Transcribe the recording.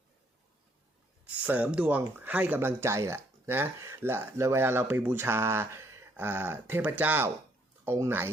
เสริมดวงให้กำลังใจแหละนะและเวลาเราไปบูชา เทพเจ้า องค์ไหน